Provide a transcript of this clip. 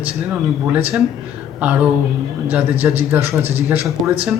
ছিলেন, উনি বলেছেন, আরও যাদের যা জিজ্ঞাসা আছে জিজ্ঞাসা করেছেন।